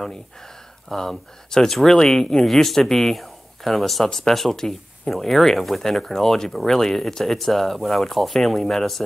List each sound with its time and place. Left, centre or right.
0.8 s speech: centre